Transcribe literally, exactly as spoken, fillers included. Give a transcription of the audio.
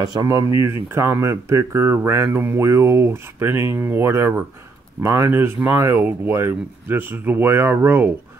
Some of them using comment picker, random wheel, spinning, whatever. Mine is my old way. This is the way I roll.